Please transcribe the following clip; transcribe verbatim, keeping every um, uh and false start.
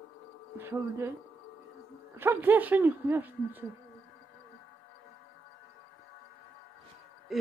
Що, блядь? Що, блядь, що ніхуя ж не це?